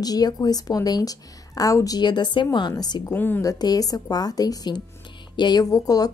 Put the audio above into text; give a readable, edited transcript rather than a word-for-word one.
Dia correspondente ao dia da semana, segunda, terça, quarta, enfim. E aí eu vou